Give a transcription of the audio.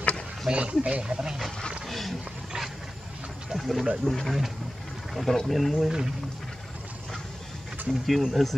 បេបេហត់នេះ ដាក់យូរហើយក្រមានមួយជើងមិន។